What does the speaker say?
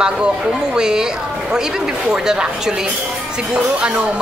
Bago ako umuwi, or even before that actually, siguro ano,